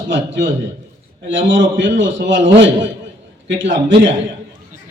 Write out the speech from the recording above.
માં થયો છે. એટલે અમારો પહેલો સવાલ હોય, કેટલા મર્યા?